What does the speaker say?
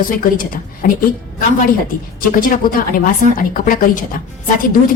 રસોઈ કરી જતા અને એક કામવાળી હતી જે કચરા પોતા અને વાસણ અને કપડાં કરી જતા, સાથે દૂધ.